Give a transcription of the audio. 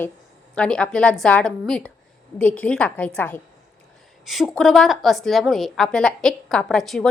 आणि आपल्याला जाड मीठ देखील टाकायचं आहे. शुक्रवार असल्यामुळे आपल्याला एक कापराची.